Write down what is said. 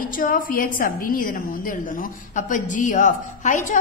H of X அப்படின்னு இதை நம்ம வந்து எழுதணும். அப்ப G of H.